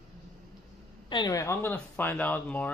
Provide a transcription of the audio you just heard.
Anyway, I'm gonna find out more.